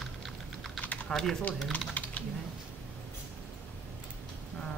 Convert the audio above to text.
Body에 써도 되긴 해.